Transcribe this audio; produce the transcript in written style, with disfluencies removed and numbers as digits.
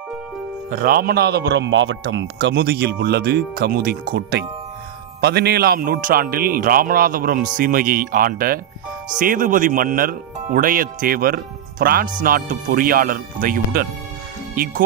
ராமநாதபுரம் மாவட்டம் கமுதியில் உள்ளது கமுதி கோட்டை. 17ஆம் நூற்றாண்டில் ராமநாதபுரம் சீமையை ஆண்ட சேதுபதி மன்னர் உடையத்தேவர் பிரான்ஸ் நாட்டு பொறியாளர் உதவியுடன்.